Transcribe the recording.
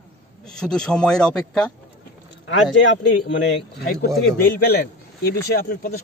শুধু সময়ের অপেক্ষা। আজ যে আপনি মানে হাইকোর্ট থেকে বেল পেলেন, এ বিষয়ে আপনার প্রদেশ।